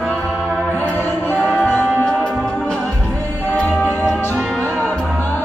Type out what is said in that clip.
And yet I know I can't get you out of my